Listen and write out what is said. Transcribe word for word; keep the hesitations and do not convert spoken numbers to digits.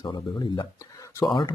ಸೌಲಭ್ಯಗಳು ಇಲ್ಲ. ಸೊ.